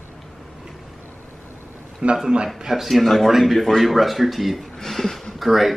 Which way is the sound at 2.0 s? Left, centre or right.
Right.